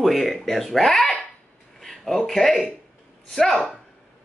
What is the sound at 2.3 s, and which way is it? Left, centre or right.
Speech, centre.